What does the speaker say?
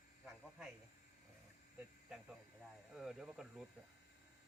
หลังก็ไผ่เนี่ย แต่แต่งตัว ไม่ได้ เออเดี๋ยวมันก็หลุดอะ